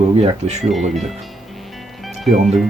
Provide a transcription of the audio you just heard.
Doğru yaklaşıyor olabilir. Ve onları